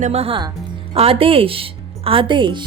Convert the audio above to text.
नमः. आदेश, आदेश.